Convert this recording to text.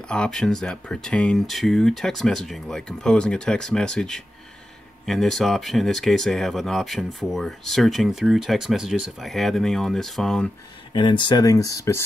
Options that pertain to text messaging, like composing a text message. In this case, I have an option for searching through text messages if I had any on this phone, and then settings